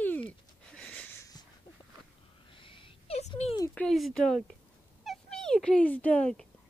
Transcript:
It's me, you crazy dog. It's me, you crazy dog.